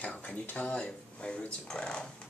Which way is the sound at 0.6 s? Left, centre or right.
Centre.